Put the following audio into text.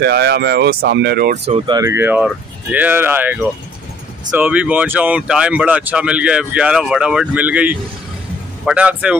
आया मैं वो सामने रोड से उतर गया और ये आएगा। सो अभी पहुंचा हूँ, टाइम बड़ा अच्छा मिल गया, 11 फटाफट मिल गई, फटाक से।